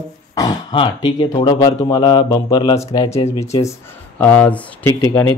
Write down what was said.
हां, ठीक आहे, थोडंफार तुम्हाला बंपरला स्क्रॅचेस बिचेस ठिकठिकाणी.